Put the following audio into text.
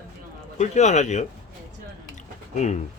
꿀 시원하지? 네, 저는.